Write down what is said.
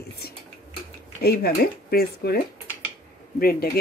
এইভাবে প্রেস করে ব্রেডটাকে।